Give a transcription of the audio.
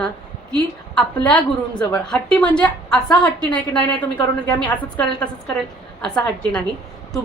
की आपल्या गुरूंजवळ हट्टी म्हणजे असा हट्टी नाही की नाही नाही तुम्ही करूनच घ्या, मी असंच करेल तसंच करेल, असा हट्टी नाही.